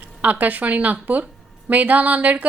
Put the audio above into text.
Akashvani Nagpur, Medha Nandedkar.